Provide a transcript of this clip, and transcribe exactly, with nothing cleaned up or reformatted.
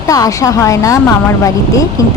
আসা হয় না মামার বাড়িতে, কিন্তু।